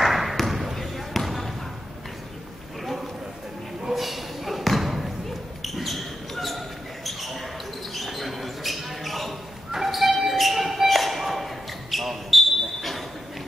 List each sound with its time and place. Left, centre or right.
0.0 s basketball bounce: centre
0.7 s basketball bounce: centre
3.9 s basketball bounce: centre
9.7 s music: centre